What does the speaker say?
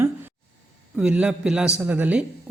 Villa ಪಿಲಾಸಲದಲ್ಲಿ.